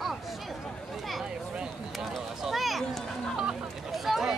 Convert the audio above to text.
Oh, shoot.